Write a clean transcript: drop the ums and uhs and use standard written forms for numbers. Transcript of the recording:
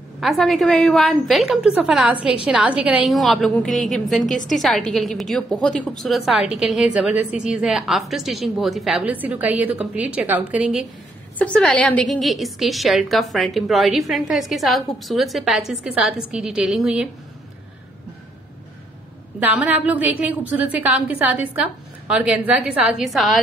अस्सलाम वालेकुम everyone, welcome to Safanaz collection. आज लेकर आई हूँ आप लोगों के लिए क्रिम्सन के स्टिच आर्टिकल की वीडियो। बहुत ही खूबसूरत सा आर्टिकल है, जबरदस्ती चीज है, आफ्टर स्टिचिंग बहुत ही फैबुलस सी लुक आई है, तो कंप्लीट चेकआउट करेंगे। सबसे पहले हम देखेंगे इसके शर्ट का front, embroidery front था इसके साथ, खूबसूरत से पैचेस के साथ इसकी डिटेलिंग हुई है। दामन आप लोग देख लें खूबसूरत से काम के साथ इसका, और गेंजा के साथ ये सारे।